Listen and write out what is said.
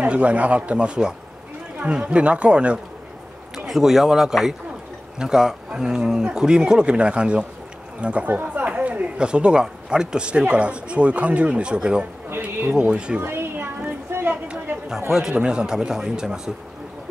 じぐらいに上がってますわ。うん、で中はねすごい柔らかい、なんかクリームコロッケみたいな感じの、なんかこう外がパリッとしてるからそういう感じるんでしょうけど、すごい美味しいわ。あ、これちょっと皆さん食べた方がいいんちゃいます？